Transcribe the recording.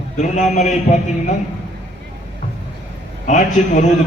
திருவண்ணாமலை பார்த்தீங்கன்னா ஆட்சிக்கு வருவது.